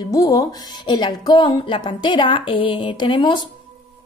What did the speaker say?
Búho, el halcón, la pantera, tenemos.